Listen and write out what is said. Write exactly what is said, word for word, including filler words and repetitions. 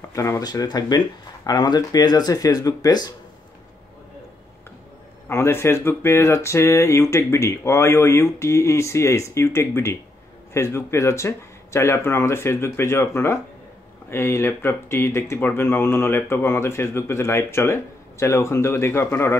আপনারা আমাদের সাথে থাকবেন। আর আমাদের পেজ আছে ফেসবুক পেজ, আমাদের ফেসবুক পেজ আছে ইউটেক BD, Y O U T E C H, Youtech B D Facebook page আছে। চাইলে আপনারা আমাদের ফেসবুক পেজেও আপনারা এই ল্যাপটপটি দেখতে পারবেন, বা অন্যান্য ল্যাপটপও আমাদের ফেসবুক পেজে লাইভ চলে, চাইলে ওখান থেকে দেখে আপনারা অর্ডার।